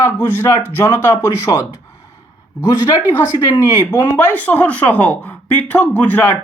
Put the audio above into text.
গুজরাট জনতা পরিষদ গুজরাটি ভাষীদের নিয়ে বোম্বাই শহর সহ পৃথক গুজরাট।